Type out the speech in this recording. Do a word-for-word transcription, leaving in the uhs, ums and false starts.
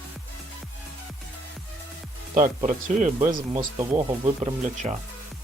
Так працює без мостового випрямляча.